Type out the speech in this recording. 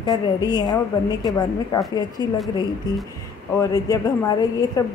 Ready है और बनने के बाद में काफ़ी अच्छी लग रही थी। और जब हमारे ये सब।